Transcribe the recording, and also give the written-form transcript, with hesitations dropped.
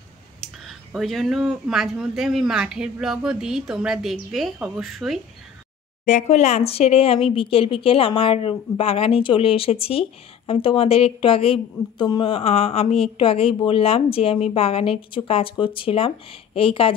ওই জন্য মাঝে মধ্যে আমি মাঠের ব্লগও দিই, তোমরা দেখবে অবশ্যই। দেখো লাঞ্চ সেরে আমি বিকেল বিকেল আমার বাগানে চলে এসেছি। আমি তোমাদের একটু আগেই আমি একটু আগেই বললাম যে আমি বাগানের কিছু কাজ করছিলাম। এই কাজ।